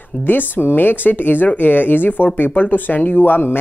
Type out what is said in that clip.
This makes it easy for people to send you a